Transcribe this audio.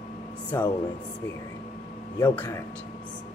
Soul and spirit. Your conscience.